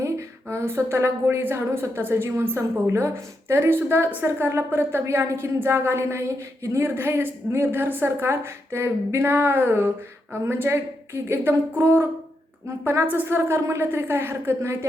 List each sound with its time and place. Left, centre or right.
0.4 s a woman's voice: right